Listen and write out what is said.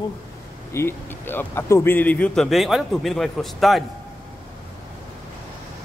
E a turbina ele viu também. Olha a turbina como é que ficou style.